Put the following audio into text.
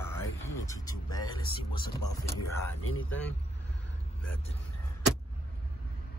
All right, he ain't too bad. Let's see what's up off in here hiding. Anything? Nothing.